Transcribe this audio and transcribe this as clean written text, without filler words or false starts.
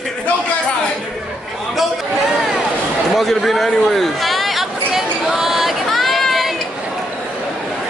No Vaseline. No. Your mom's gonna be in there anyways. Hi, Uncle Sam's vlog. Hi.